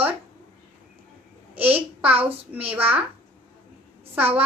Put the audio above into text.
1 पाव मेवा, 1.25.